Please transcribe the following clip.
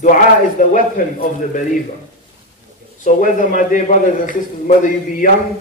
Dua is the weapon of the believer. So whether, my dear brothers and sisters, whether you be young